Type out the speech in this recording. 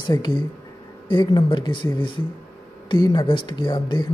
जैसे कि 1 नंबर की CVC 3 अगस्त की आप देख।